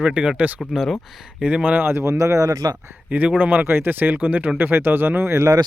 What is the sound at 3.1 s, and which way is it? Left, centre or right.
Speech, right.